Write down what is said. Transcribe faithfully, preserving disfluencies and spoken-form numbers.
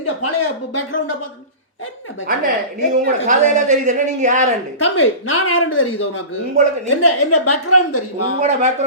இந்த பழைய பேக்ரவுண்டை பார்த்து என்ன background? அண்ணே, நீங்க உங்களோட கதையெல்லாம் தெரியுது என்ன, நீங்க யாருன்னு? தம்பி, நான் யாருன்னு தெரியுது உனக்கு? உங்களுக்கு என்ன என்ன பேக்ரவுண்ட் தெரியுமா? உங்களோட பேக்ரவுண்ட்.